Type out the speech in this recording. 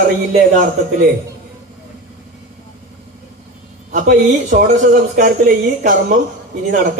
അറിയില്ല യഥാർത്ഥത്തില്. അപ്പൊ ഈ ഷോഡശ സംസ്കാരത്തിലെ ഈ കർമ്മം ഇനി നടക്കാൻ.